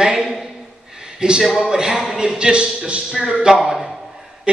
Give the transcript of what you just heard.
He said, what would happen if just the Spirit of God